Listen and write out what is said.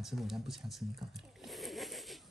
吃我，但不想吃你搞的。